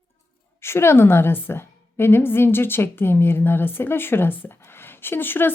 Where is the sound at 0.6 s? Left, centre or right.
Left.